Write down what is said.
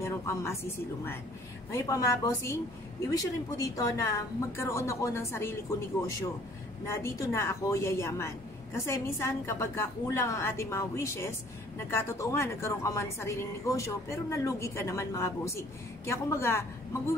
Meron kang masisilungan. Ngayon pa mga bossing, i-wish rin po dito na magkaroon ako ng sarili ko negosyo, na dito na ako yayaman. Kasi minsan kapag kulang ang ating mga wishes, nagkatotoo nga, nagkaroon ka man ng sariling negosyo, pero nalugi ka naman mga bossing. Kaya kumbaga, mag